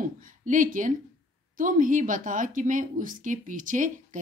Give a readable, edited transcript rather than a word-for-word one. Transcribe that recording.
लेकिन तुम ही बता कि मैं उसके पीछे।